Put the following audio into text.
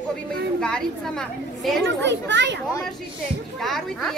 Drugovima i drugaricama, međusobno se pomažite i darujte.